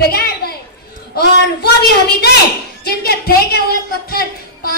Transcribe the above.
बगैर गए, और वो भी हमीद है जिनके फेंके हुए पत्थर।